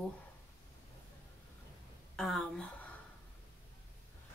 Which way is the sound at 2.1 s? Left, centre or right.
Centre.